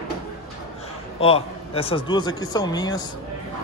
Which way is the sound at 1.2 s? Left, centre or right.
Centre.